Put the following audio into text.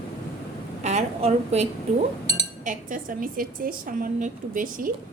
আর অল্প একটু 1 চা চামচের চেয়ে সামান্য একটু বেশি।